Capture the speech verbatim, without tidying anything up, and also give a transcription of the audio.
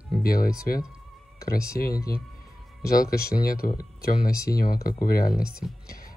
Белый цвет, красивенький. Жалко, что нету темно-синего, как в реальности.